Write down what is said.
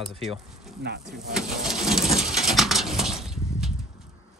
How's it feel? Not too hot at all.